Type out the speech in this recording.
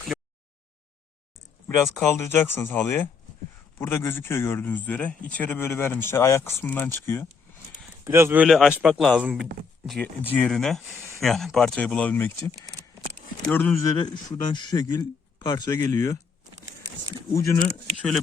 Biraz kaldıracaksınız halıyı. Burada gözüküyor gördüğünüz üzere. İçeri böyle vermişler. Ayak kısmından çıkıyor. Biraz böyle açmak lazım ciğerine. Yani parçayı bulabilmek için. Gördüğünüz üzere şuradan şu şekil parça geliyor. Ucunu şöyle.